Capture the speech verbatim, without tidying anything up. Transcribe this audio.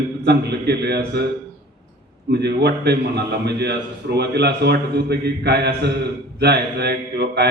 चांगलं केलंय असं म्हणजे वाटतंय मनाला. म्हणजे असं सुरुवातीला असं वाटत होतं की काय असं जायचं आहे किंवा काय.